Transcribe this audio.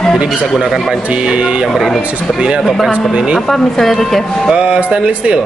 Jadi bisa gunakan panci yang berinduksi seperti ini atau pan seperti ini. Apa misalnya tuh, Chef? Stainless steel.